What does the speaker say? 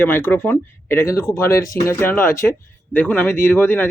Microphone, এটা কিন্তু খুব ভালো, এর সিঙ্গেল চ্যানেলও আছে। দেখুন, আমি দীর্ঘদিন।